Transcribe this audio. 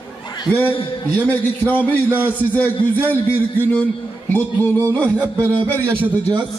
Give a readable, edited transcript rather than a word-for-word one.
Ve yemek ikramıyla size güzel bir günün mutluluğunu hep beraber yaşatacağız.